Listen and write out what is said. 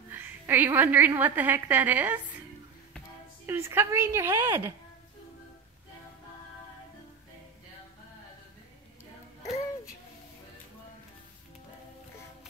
Are you wondering what the heck that is? It was covering your head.